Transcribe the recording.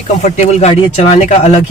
Comfortable गाड़ी है, चलाने का अलग।